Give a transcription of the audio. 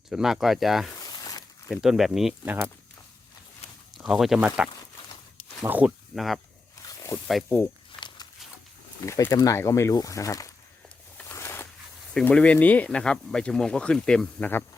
ส่วนมากก็จะ เป็นต้นแบบนี้นะครับ เขาก็จะมาตัด มาขุดนะครับ ขุดไปปลูก หรือไปจำหน่ายก็ไม่รู้นะครับ ซึ่งบริเวณนี้นะครับ ใบชะมวงก็ขึ้นเต็มนะครับ